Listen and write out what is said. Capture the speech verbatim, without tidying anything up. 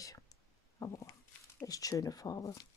Aber echt schöne Farbe.